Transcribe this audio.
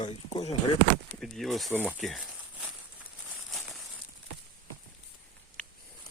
Кожен гриб під'їли слимаки.